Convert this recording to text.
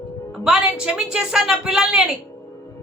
అబ్బా నేను క్షమించేశాను నా పిల్లల్ని అని.